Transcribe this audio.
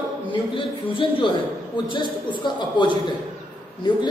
Nuclear fusion जो है वो जस्ट उसका अपोजिट है। न्यूक्लियर